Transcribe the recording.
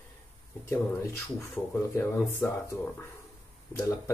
Mettiamo nel ciuffo quello che è avanzato dalla.